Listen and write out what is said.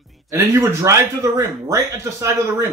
And then he would drive to the rim, right at the side of the rim.